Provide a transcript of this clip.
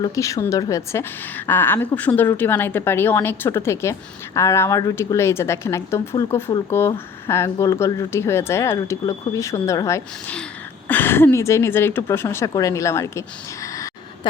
কি সুন্দর হয়েছে। আমি খুব সুন্দর রুটি বানাইতে পারি অনেক ছোট থেকে। আর আমার রুটিগুলো এই যে দেখেন একদম ফুলকো ফুলকো গোল গোল রুটি হয়ে যায়, আর রুটিগুলো খুবই সুন্দর হয়। নিজেই নিজের একটু প্রশংসা করে নিলাম আর কি। তো।